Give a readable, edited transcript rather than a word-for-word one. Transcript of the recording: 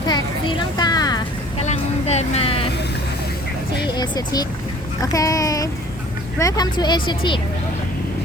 แขกศรีลังกากำลังเดินมา ที่เอเชียทิกโอเค Welcome to Asiatique.